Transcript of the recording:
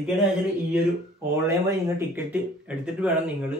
വെച്ചാൽ ഈ ഒരു ഓൺലൈൻ വഴി നിങ്ങൾ ടിക്കറ്റ് എടുത്തിട്ട് വേണം നിങ്ങൾ.